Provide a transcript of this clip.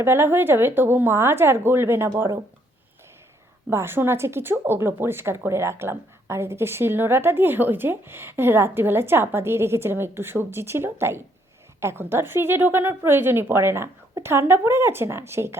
বেলা হয়ে যাবে, তবু মাছ আর গলবে না বরফ। বাসন আছে কিছু, ওগুলো পরিষ্কার করে রাখলাম। আর এদিকে শিলনোড়াটা দিয়ে ওই যে রাত্রিবেলা চাপা দিয়ে রেখেছিলাম, একটু সবজি ছিল তাই। এখন তো আর ফ্রিজে ঢোকানোর প্রয়োজনই পড়ে না, ওই ঠান্ডা পড়ে গেছে না সেই।